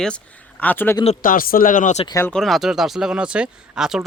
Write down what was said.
আঁচলে কিন্তু টার্সেল লাগানো আছে, খেয়াল করেন আঁচলে টার্সেল লাগানো আছে। আঁচলটা।